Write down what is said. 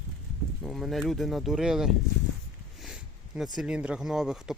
Ну, мене люди надурили на циліндрах нових, то.